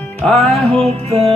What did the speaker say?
I hope that.